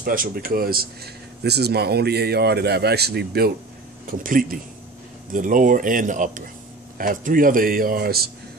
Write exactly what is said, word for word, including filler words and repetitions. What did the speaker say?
Special because this is my only A R that I've actually built completely, the lower and the upper. I have three other A Rs.